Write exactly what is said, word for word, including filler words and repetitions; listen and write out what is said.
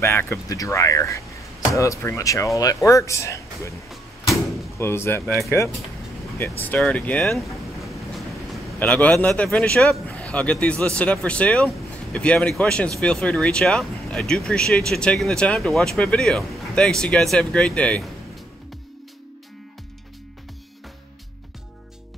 Back of the dryer. So that's pretty much how all that works. Go ahead and close that back up. Hit start again. And I'll go ahead and let that finish up. I'll get these listed up for sale. If you have any questions, feel free to reach out. I do appreciate you taking the time to watch my video. Thanks, you guys have a great day.